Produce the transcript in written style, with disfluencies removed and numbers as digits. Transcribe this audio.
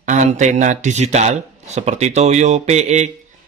Antena digital seperti Toyo, PX.